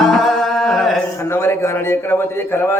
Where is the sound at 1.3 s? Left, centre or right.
Left.